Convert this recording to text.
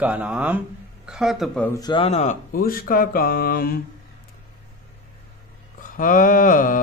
का नाम, खत पहुंचाना उसका काम।